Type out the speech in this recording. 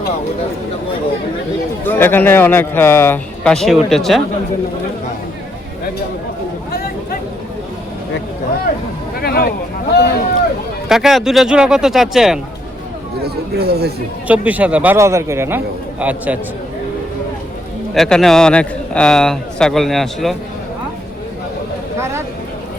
এখানে অনেক কাশি উঠেছে। কাকা, দুটা জোড়া কত চাচ্ছেন? 24,000, 12,000 করে না? আচ্ছা আচ্ছা। এখানে অনেক ছাগল নিয়ে আসলো।